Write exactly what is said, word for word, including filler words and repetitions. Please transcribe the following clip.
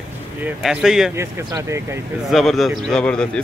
ये ऐसा ही है। ये इसके साथ एक है। ज़बरदस्त ज़बरदस्त।